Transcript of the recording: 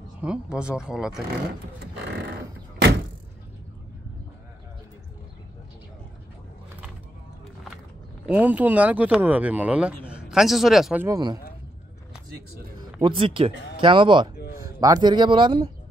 Bozor holati akalar. 10 tonnani ko'taraveradi bemalol. Qancha so'rayapsiz, hoji bobo buni? 32 so'rayapti. 32. Kami bor. Barterga bo'ladimi?